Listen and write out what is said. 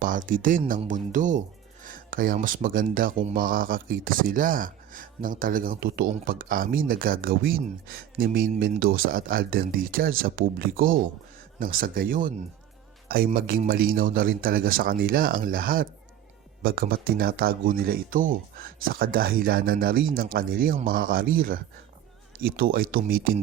Parte din ng mundo. Kaya mas maganda kung makakakita sila ng talagang totoong pag-amin na gagawin ni Maine Mendoza at Alden Richards sa publiko. Nang sa gayon ay maging malinaw na rin talaga sa kanila ang lahat. Bagamat tinatago nila ito sa kadahilanan na rin ng kanilang mga karir, ito ay tumitindig.